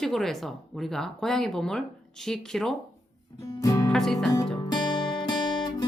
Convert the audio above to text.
식으로 해서 우리가 고양이 봄을 G키로 할 수 있다는 거죠.